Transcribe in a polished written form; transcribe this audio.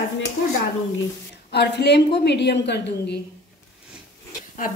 राजमे को डालूंगी और फ्लेम को मीडियम कर दूंगी। अब।